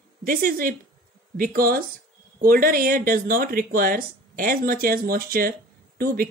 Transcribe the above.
This is because colder air does not require as much as moisture to